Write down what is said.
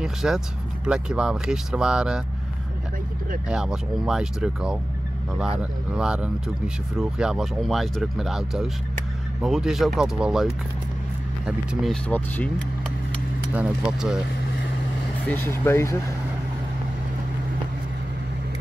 Ingezet. Het plekje waar we gisteren waren. Een beetje druk. Ja, was onwijs druk al. We waren natuurlijk niet zo vroeg. Ja, het was onwijs druk met auto's. Maar goed, het is ook altijd wel leuk. Heb je tenminste wat te zien. Er zijn ook wat vissers bezig.